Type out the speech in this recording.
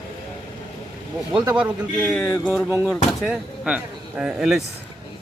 বলতে পারবো কিন্তু গৌড়বঙ্গর কাছে। হ্যাঁ। এলএস।